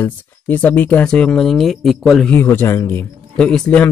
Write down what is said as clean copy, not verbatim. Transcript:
ये सभी कैसे हो जाएंगे, इक्वल ही हो जाएंगे। तो इसलिए हम।